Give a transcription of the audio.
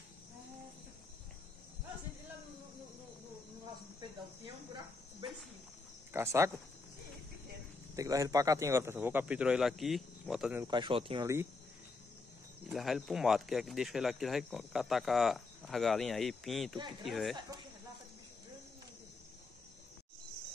Casaco? Tem que dar ele pra catinha agora, pessoal. Vou capturar ele aqui, botar dentro do caixotinho ali. E levar ele pro mato, que aqui deixa ele aqui, ele vai catar a galinha aí, pinto, o que tiver.